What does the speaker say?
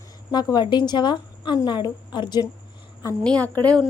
నాకు వడ్డించవా అన్నాడు అర్జున్. అన్నీ అక్కడే.